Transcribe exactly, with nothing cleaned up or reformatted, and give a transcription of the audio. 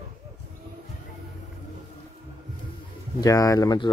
Ya elementos.